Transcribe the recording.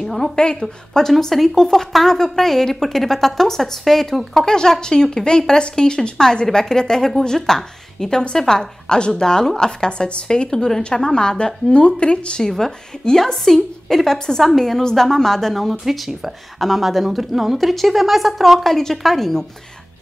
Ou no peito pode não ser nem confortável para ele, porque ele vai estar tão satisfeito que qualquer jatinho que vem parece que enche demais, ele vai querer até regurgitar. Então você vai ajudá-lo a ficar satisfeito durante a mamada nutritiva e assim ele vai precisar menos da mamada não nutritiva. A mamada não nutritiva é mais a troca ali de carinho.